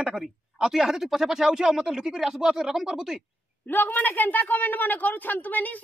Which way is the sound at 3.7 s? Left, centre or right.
Left.